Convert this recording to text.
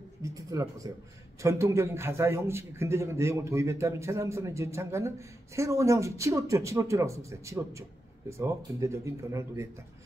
밑에 단락 보세요. 전통적인 가사 형식의 근대적인 내용을 도입했다면 최남선의 지은 창가는 새로운 형식 7호조라고 써보세요. 7호조. 그래서 근대적인 변화를 노래했다.